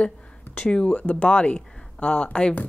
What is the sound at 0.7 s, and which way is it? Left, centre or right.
Speech, left.